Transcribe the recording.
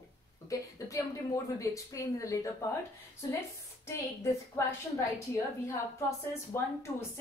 Okay, the preemptive mode will be explained in the later part. So let's take this question right here. We have process 1, 2, 6.